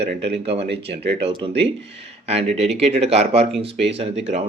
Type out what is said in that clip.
Rental income అనేది generate అవుతుంది. And dedicated car parking space అనేది గ్రౌండ్.